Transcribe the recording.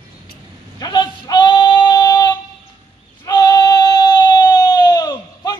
General Salam! Salam!